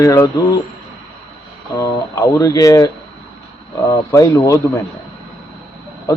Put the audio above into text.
ಹೇಳೋದು ಅವರಿಗೆ ಫೈಲ್ ಹೋದ ಮೇಲೆ.